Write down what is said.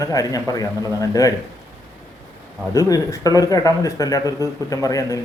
കാര്യം ഞാൻ പറയാമെന്നുള്ളതാണ് എന്റെ കാര്യം. അത് ഇഷ്ടമുള്ളവർക്ക് കേട്ടാൽ മതി, ഇഷ്ടമില്ലാത്തവർക്ക് കുറ്റം പറയാൻ എന്തെങ്കിലും.